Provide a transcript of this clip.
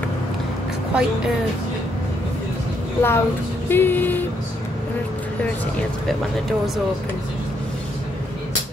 It's quite a loud beep. And it hurts your ears a bit when the door's open.